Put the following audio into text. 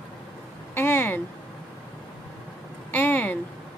N, N.